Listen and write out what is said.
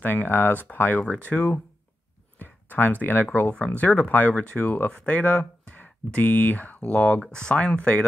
Thing as pi over 2 times the integral from 0 to pi over 2 of theta d log sine theta.